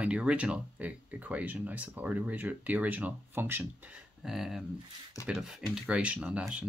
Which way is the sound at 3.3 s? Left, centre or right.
Right.